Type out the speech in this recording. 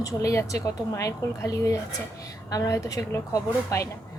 চলে যাচ্ছে, কত মায়ের কোল খালি হয়ে যাচ্ছে, আমরা হয়তো সেগুলোর খবরও পাই না।